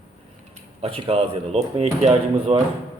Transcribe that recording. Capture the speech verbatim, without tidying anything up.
Açık ağız ya da lokmaya ihtiyacımız var.